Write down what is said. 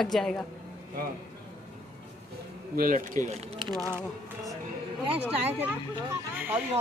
लग जाएगा। हाँ, पूरा लटकेगा। वाह।